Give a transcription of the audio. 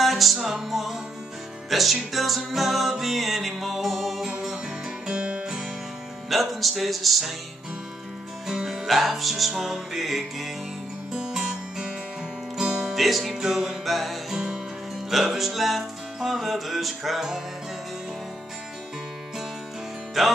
Like someone that she doesn't love anymore. Nothing stays the same, and life's just one big game. Days keep going by, lovers laugh while others cry.